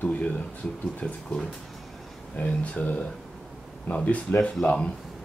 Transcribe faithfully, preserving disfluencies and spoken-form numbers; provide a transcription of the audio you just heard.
Two here, so two testicle, and uh, now this left lump.